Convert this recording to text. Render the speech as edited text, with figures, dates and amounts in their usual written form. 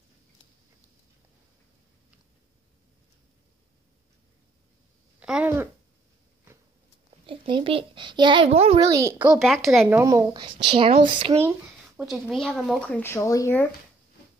I don't, maybe, yeah, it won't really go back to that normal channel screen, which is we have a more control here.